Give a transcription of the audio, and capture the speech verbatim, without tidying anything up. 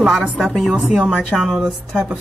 A lot of stuff, and you'll see on my channel this type of